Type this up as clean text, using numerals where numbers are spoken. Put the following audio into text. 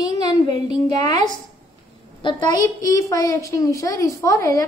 And welding gas. The type E fire extinguisher is for